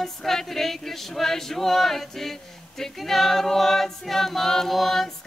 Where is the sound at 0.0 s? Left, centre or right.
Centre.